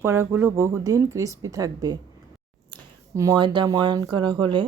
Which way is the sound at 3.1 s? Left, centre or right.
Centre.